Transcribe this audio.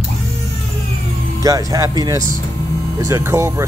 Guys, happiness is a Cobra